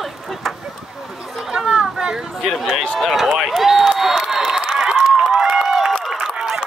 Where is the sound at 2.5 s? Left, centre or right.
Centre.